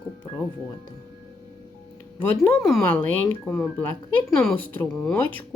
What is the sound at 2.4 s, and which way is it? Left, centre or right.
A child's voice, centre.